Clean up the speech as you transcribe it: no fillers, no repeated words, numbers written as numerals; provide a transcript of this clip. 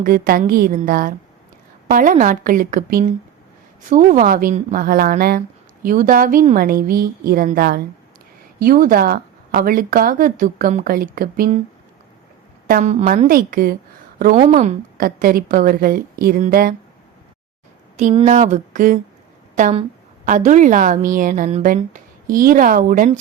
அங்கு தங்கியிருந்தார். பல நாட்களுக்கு பின் சூவாவின் மகளான யூதாவின் மனைவி இறந்தாள். யூதா அவளுக்காக துக்கம் கழிக்க பின் தம் மந்தைக்கு ரோமம் கத்தரிப்பவர்கள் இருந்த திம்னாவுக்கு தம் அதுல்லாமிய நண்பன் ஈராவுடன்.